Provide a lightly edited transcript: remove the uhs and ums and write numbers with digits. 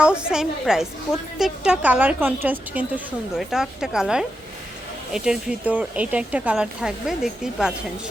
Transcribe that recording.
Same price. প্রত্যেকটা colour contrast কিন্তু সুন্দর। এটা একটা কালার, এটার ভিতর এটা একটা কালার থাকবে, দেখতেই পাচ্ছেন।